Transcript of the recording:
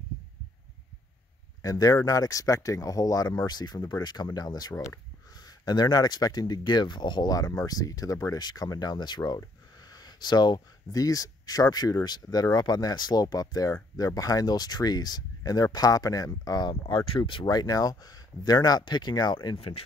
And they're not expecting a whole lot of mercy from the British coming down this road. And they're not expecting to give a whole lot of mercy to the British coming down this road. So these sharpshooters that are up on that slope up there, they're behind those trees, and they're popping at our troops right now. They're not picking out infantry.